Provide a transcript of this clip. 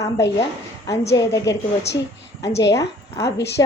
సాంబయ్య అంజయ్య దగ్గరికి వచ్చి, అంజయ్య, ఆ విష.